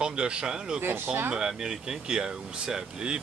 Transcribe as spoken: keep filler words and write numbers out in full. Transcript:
De champ, là, concombre De champ. Américain qui est aussi appelé.